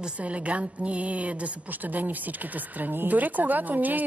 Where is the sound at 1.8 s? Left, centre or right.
Right.